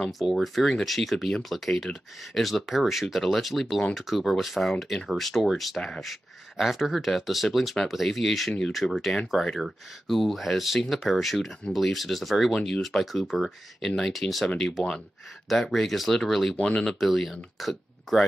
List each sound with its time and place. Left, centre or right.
0.0 s speech: centre
12.5 s speech: centre
12.8 s speech: centre
16.5 s speech: left
16.8 s speech: centre